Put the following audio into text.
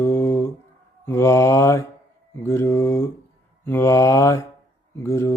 Waheguru, Waheguru.